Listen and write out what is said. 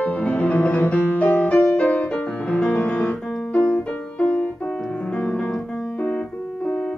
(no speech)